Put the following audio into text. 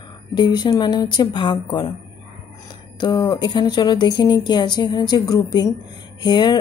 Division মানে হচ্ছে ভাগ করা। তো এখানে চলো দেখে নিই কী আছে। এখানে হচ্ছে গ্রুপিং। Here.